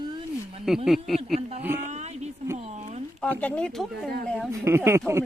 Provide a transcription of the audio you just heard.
มันมืดอันตรายพี่สมร ออกจากนี้ทุ่มหนึ่งแล้วเกือบทุ่ม